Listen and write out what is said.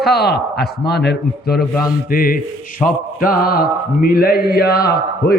আসমানের উত্তর প্রান্তে সবটা মিলাইয়া হয়ে।